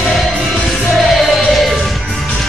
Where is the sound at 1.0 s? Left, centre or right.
Centre.